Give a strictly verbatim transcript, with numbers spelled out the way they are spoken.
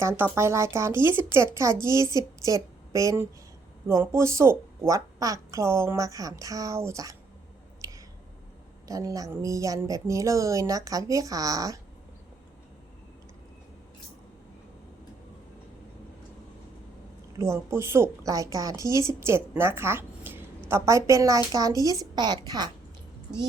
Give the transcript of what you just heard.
การต่อไปรายการที่ ยี่สิบเจ็ด ค่ะ ยี่สิบเจ็ด เป็น หลวงปู่สุขวัดปากคลองมะขามเท่าจ้ะ ด้านหลังมียันแบบนี้เลยนะคะพี่ขา หลวงปู่สุขรายการที่ ยี่สิบเจ็ด นะคะ ต่อไปเป็นรายการที่ ยี่สิบแปด ค่ะ